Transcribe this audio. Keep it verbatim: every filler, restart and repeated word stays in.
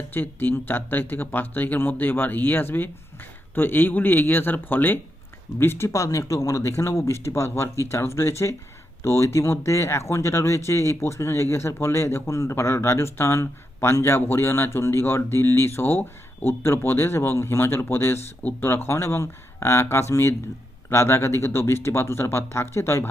যাচ্ছে তিন চার তারিখ থেকে পাঁচ তারিখের মধ্যে এবার এগিয়ে আসবে। তো এইগুলি এগিয়ে আসার ফলে বৃষ্টিপাত নিয়ে একটু আমরা দেখে নেবো বৃষ্টিপাত হওয়ার কী চান্স রয়েছে। তো ইতিমধ্যে এখন যেটা রয়েছে, এই পোস্ট এগিয়ে আসার ফলে দেখুন রাজস্থান, পাঞ্জাব, হরিয়ানা, চণ্ডীগড়, দিল্লি সহ উত্তরপ্রদেশ এবং হিমাচল প্রদেশ, উত্তরাখণ্ড এবং কাশ্মীর, লাদাখের দিকে তো বৃষ্টিপাত তুষারপাত থাকছে। তাই।